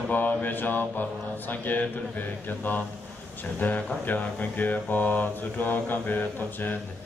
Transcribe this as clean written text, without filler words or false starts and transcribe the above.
Ba Vejang Par Sangye Tulpe Gendan Chede Kamkya Kungye Pa Zutro Kambe Topchen.